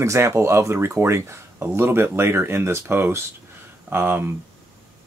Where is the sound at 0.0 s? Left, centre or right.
Right; by 4.2 s centre.